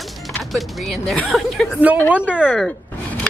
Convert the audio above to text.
I put 3 in there on your No wonder.